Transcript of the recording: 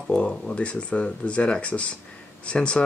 Or this is the Z-axis sensor.